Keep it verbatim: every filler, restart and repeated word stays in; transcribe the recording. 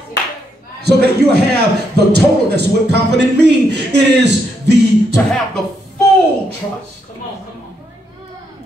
So that you have the total, that's what confident means. It is the to have the full trust. Come on, come on.